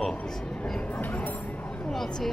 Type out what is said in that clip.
Kolacja.